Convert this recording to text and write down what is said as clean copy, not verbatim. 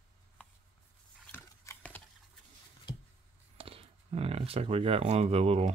All right, looks like we got one of the little